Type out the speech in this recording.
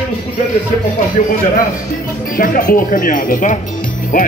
Se puder descer para fazer o bandeiraço, já acabou a caminhada, tá? Vai.